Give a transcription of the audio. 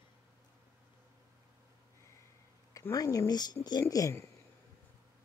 Come on, you're missing Din Din.